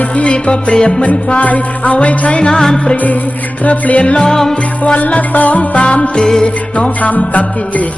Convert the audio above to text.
พี่ก็เปรียบเหมือนควาย เอาไว้ใช้งานฟรี เธอเปลี่ยนลองวันละสองสามสี่น้องทำกับพี่